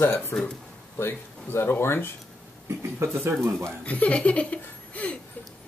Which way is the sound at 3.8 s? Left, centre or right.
Left.